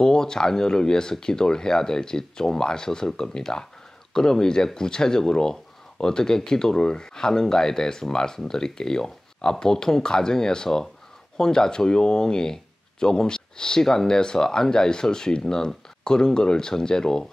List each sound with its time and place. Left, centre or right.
0.0 s speech: centre